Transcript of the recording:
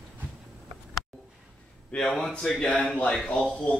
Yeah, once again, like I'll hold